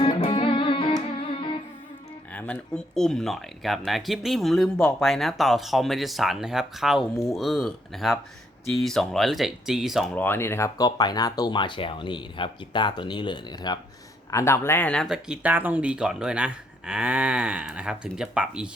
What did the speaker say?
มันอุ้มๆหน่อยครับนะคลิปนี้ผมลืมบอกไปนะ ต่อ Tom Edison นะครับเข้า Mooer นะครับ G 200แล้วจาก G 200นี่นะครับก็ไปหน้าตู้ Marshall นี่นะครับกีตาร์ตัวนี้เลยนะครับ อันดับแรกนะแต่กีตาร์ต้องดีก่อนด้วยนะ นะครับถึงจะปรับ EQ.